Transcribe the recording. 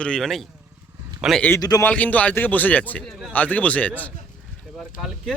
শুরু হয়ে যাবে নাকি? মানে এই দুটো মাল কিন্তু আজ থেকে বসে যাচ্ছে, আজ থেকে বসে যাচ্ছে। এবার কালকে।